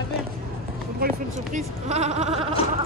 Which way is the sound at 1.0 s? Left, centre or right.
Right.